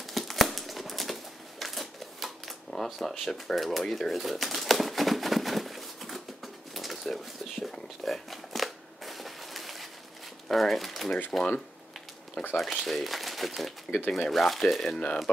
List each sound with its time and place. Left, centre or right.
0.0 s a sound: centre
2.7 s speech: centre
3.8 s speech: centre
4.1 s a sound: centre
10.5 s typewriter: centre
11.3 s speech: centre
12.4 s speech: centre
13.8 s speech: left
14.1 s speech: centre